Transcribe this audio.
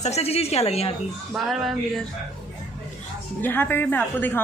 सबसे अच्छी चीज़ क्या लगी यहाँ की? बाहर वाला मिरर। यहाँ पे भी मैं आपको दिखाऊँ।